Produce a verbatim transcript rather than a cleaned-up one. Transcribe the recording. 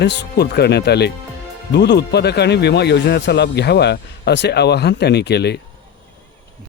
सुपूर्द करण्यात आले. दूध उत्पादकांनी विमा योजनेचा लाभ घ्यावा, असे आवाहन त्यांनी केले.